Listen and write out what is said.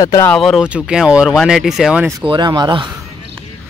17 over हो चुके हैं और 187 स्कोर है हमारा।